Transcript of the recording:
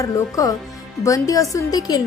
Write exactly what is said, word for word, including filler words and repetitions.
लोक बंदी असून देखील.